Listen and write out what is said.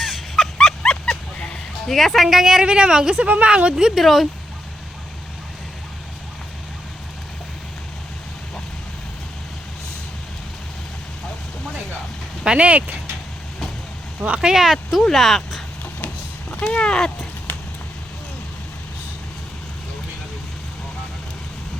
Di ka sanggang Erwin naman, gusto pa mangod good drone. Panik. O, akayat, tulak. Akayat.